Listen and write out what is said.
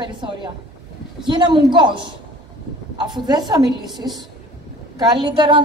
Περιθώρια. Γίνε μουγκός. Αφού δεν θα μιλήσεις, καλύτερα.